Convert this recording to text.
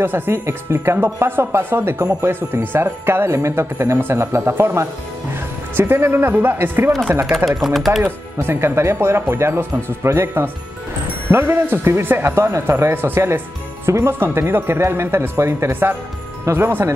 Así explicando paso a paso de cómo puedes utilizar cada elemento que tenemos en la plataforma. Si tienen una duda, escríbanos en la caja de comentarios. Nos encantaría poder apoyarlos con sus proyectos. No olviden suscribirse a todas nuestras redes sociales. Subimos contenido que realmente les puede interesar. Nos vemos en el